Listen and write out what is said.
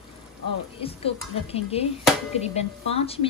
और इसको रखेंगे तकरीबन 5 मिनट।